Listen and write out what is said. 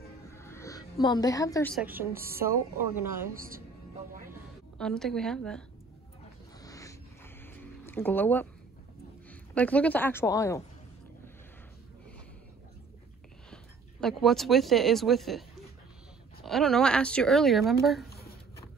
Mom, they have their section so organized. I don't think we have that. Glow up. Like, look at the actual aisle. Like, what's with it is with it. I don't know. I asked you earlier, remember?